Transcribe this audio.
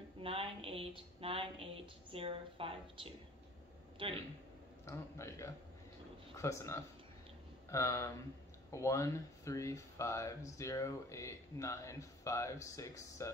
9898052 3. Oh, there you go. Close enough. 1 3 5 0 8 9 5 6 7.